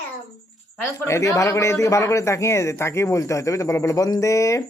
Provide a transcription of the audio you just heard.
এদিকে ভালো করে, এদিকে ভালো করে তাকিয়ে তাকিয়ে বলতে হয়, তবে তো। বলো বলো, বন্দে।